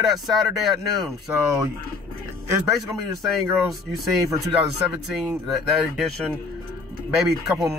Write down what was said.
That Saturday at noon. So it's basically gonna be the same girls you seen from 2017, that edition. Maybe a couple more.